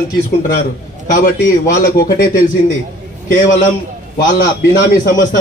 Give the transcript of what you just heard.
తీసుకుంటున్నారు. కాబట్టి వాళ్ళకు ఒకటే తెలిసింది, కేవలం వాళ్ళ బినామీ సంస్థ.